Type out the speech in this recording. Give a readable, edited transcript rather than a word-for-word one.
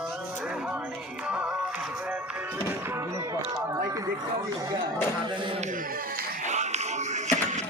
সবাইকে দেখতে হবে।